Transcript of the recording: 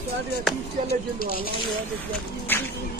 30 টাকা।